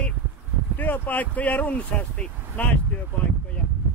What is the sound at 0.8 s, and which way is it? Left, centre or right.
Speech, left.